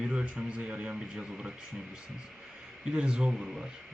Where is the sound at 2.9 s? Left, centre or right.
Centre.